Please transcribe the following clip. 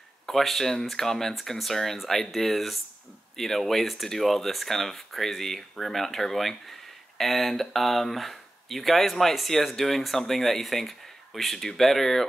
Questions, comments, concerns, ideas, you know, ways to do all this kind of crazy rear mount turboing. And you guys might see us doing something that you think we should do better.